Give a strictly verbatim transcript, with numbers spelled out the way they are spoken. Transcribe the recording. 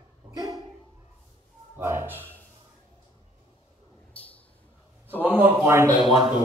Okay, right. So one more point I want to.